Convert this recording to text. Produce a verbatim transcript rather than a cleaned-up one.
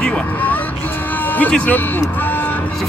Which is not good.